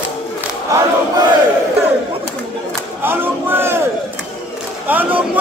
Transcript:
Alongwe! Alongwe! Alongwe!